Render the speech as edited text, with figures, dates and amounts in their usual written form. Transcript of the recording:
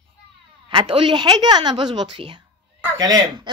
هتقولي حاجة أنا بظبط فيها. كلام.